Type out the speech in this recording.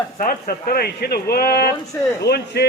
60, 70, 80, 90. 200. 200.